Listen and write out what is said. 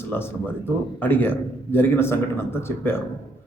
వారితో అడిగారు. జరిగిన సంఘటన అంతా చెప్పారు.